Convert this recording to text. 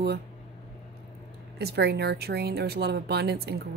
is very nurturing. There was a lot of abundance and